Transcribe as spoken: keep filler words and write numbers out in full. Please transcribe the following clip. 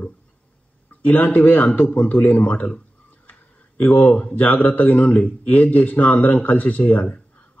ఇలాంటివే అంతు పొంతు లేని మాటలు. ఇగో జాగ్రత్తగా ఇనుండి, ఏది చేసినా అందరం కలిసి చేయాలి.